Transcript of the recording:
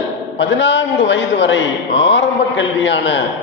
14 வயது வரை ஆரம்ப கல்வியான